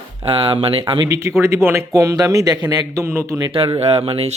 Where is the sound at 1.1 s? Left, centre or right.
Right.